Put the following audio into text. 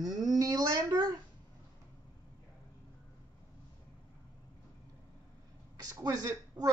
Nylander. Exquisite.